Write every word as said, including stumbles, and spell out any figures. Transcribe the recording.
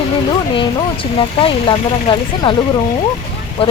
చెల్లెలు, నేను, చిన్నక్క వీళ్ళందరం కలిసి నలుగురు.